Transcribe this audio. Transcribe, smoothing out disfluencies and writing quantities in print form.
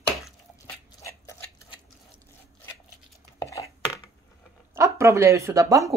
Отправляю сюда банку